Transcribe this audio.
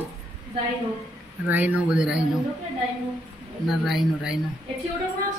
Rhino. Rhino ବୋଧେ, rhino. ନା, rhino, rhino. ଏଠି ଗୋଟେ କଣ?